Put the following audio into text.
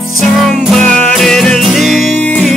Somebody to lean.